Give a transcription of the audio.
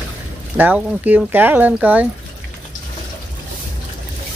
Đâu con kêu con cá lên coi.